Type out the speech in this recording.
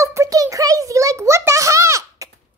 Freaking crazy, like what the heck?